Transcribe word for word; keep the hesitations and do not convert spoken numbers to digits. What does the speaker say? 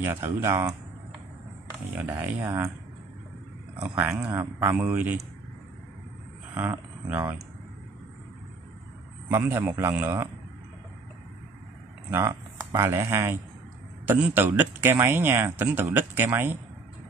Giờ thử đo. Bây giờ để ở khoảng ba mươi đi. Đó, rồi bấm thêm một lần nữa. Đó, ba lẻ hai. Tính từ đích cái máy nha, tính từ đích cái máy.